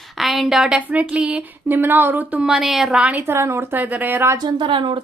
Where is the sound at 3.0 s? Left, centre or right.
Right.